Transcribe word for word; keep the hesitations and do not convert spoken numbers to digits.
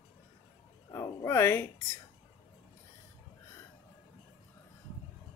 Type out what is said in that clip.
All right.